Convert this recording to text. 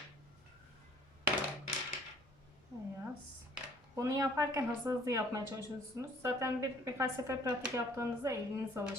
Beyaz. Bunu yaparken hızlı hızlı yapmaya çalışıyorsunuz. Zaten birkaç sefer pratik yaptığınızda eliniz alışır.